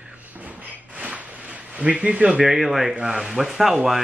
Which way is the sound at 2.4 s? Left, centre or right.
Centre.